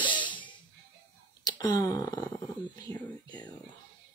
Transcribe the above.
Here we go.